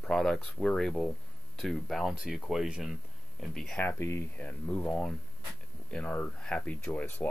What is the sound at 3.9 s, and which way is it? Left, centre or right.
Speech, left.